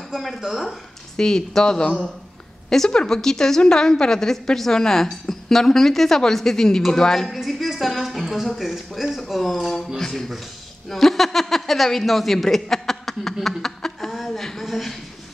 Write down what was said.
¿Comer todo? Sí, todo. Es súper poquito, es un ramen para 3 personas. Normalmente esa bolsa es individual. Como que al principio está más picoso que después, o... No siempre. No. David, no siempre. Ah, la madre.